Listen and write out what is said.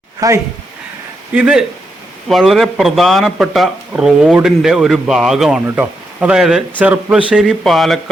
Hi, ഇത് വളരെ പ്രധാനപ്പെട്ട റോഡിന്റെ ഒരു ഭാഗമാണ് കേട്ടോ. അതായത് ചെർപ്പുളശ്ശേരി പാലക്കാട്.